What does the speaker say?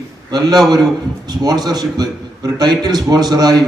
നല്ല ഒരു സ്പോൺസർഷിപ്പ്, ഒരു ടൈറ്റിൽ സ്പോൺസറായി.